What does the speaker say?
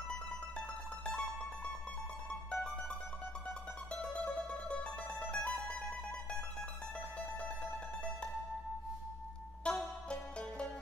(no speech)